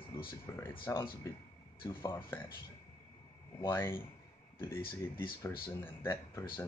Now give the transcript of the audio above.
Lucifer. It sounds a bit too far-fetched. Why do they say this person and that person?